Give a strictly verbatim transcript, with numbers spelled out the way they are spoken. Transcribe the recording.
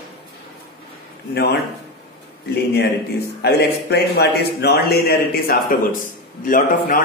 Non-linearities. I will explain what is non-linearities afterwards. Lot of non